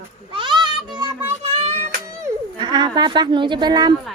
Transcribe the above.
ไปไปหนูจะไปลำ